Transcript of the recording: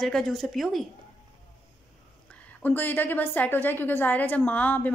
का जूस पियोगी? उनको ये था कि बस सेट हो जाए, क्योंकि ज़ाहिर है जब माँ।